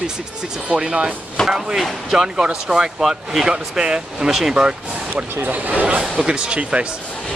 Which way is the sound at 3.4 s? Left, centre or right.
Centre.